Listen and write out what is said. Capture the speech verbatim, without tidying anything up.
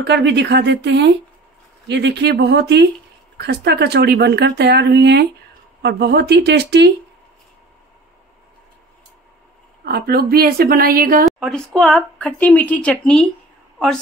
कर भी दिखा देते हैं। ये देखिए, बहुत ही खस्ता कचौड़ी बनकर तैयार हुई है और बहुत ही टेस्टी। आप लोग भी ऐसे बनाइएगा। और इसको आप खट्टी मीठी चटनी और।